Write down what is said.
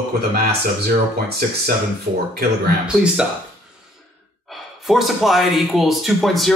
With a mass of 0.674 kilograms. Please stop. Force applied equals 2.0